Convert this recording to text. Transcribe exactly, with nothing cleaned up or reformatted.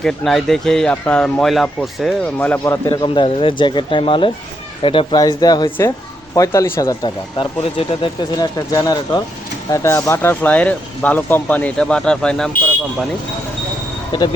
Jacket নাই দেখেই আপনার ময়লা পড়ছে, ময়লা পড়াতে এরকম দেখা যাচ্ছে, জ্যাকেট নাই মালের। এটা প্রাইস দেওয়া হয়েছে পঁয়তাল্লিশ হাজার টাকা। তারপরে যেটা দেখতেছেন একটা জেনারেটর, এটা বাটারফ্লাইয়ের ভালো কোম্পানি, এটা বাটারফ্লাই নাম করা কোম্পানি। এটা।